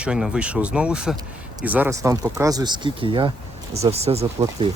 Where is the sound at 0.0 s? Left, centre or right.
Centre; by 4.7 s right.